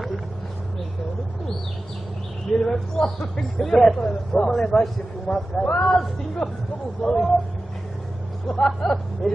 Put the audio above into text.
Então no cu. E ele vai pular. Beto, vamos levar esse filmar cara. Quase encostou nos dois. Quase. Ele